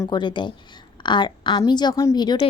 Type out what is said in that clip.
করে দেয়। আর আমি যখন ভিডিওটা